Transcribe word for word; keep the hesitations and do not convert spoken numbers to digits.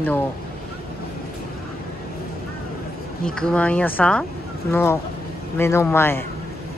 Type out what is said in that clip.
の肉まん屋さんの目の前。